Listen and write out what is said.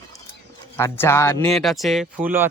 আর যা নেট আছে, ফুলও।